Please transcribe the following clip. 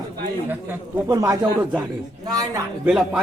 तू पण माझ्यावरच झाड. नाही नाही. बेला.